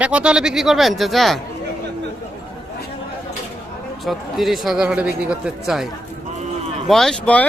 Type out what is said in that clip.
এটা কত হলে বিক্রি করবেন চাচা? 36,000 হলে বিক্রি করতে চাই। বয়স?